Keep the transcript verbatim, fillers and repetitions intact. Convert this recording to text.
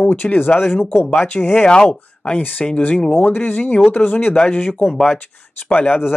Utilizadas no combate real a incêndios em Londres e em outras unidades de combate espalhadas.